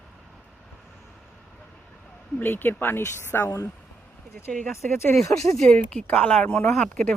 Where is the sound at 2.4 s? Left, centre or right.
Left.